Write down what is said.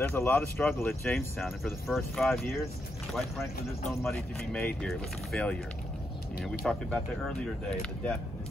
There's a lot of struggle at Jamestown, and for the first 5 years, quite frankly, there's no money to be made here. It was a failure. You know, we talked about that earlier today, the debt.